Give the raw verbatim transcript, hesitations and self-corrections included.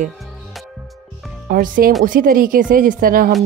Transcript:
और सेम उसी तरीके से जिस तरह हम।